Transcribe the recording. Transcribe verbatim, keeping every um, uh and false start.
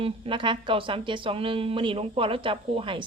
นะคะเก้าสามเจ็ดสองหนึ่งมื้อนี้หลวงพ่อแล้วจับคู่ให้